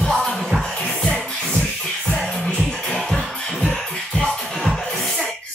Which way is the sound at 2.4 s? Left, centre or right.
Centre.